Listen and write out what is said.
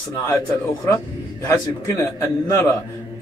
الصناعات الأخرى، بحيث يمكننا أن نرى.